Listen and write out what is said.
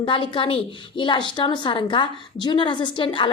ఉండాలి కానీ ఇలా ఇష్టానుసారంగా జూనియర్ అసిస్టెంట్.